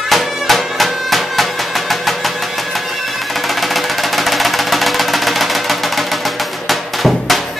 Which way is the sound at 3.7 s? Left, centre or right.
Centre.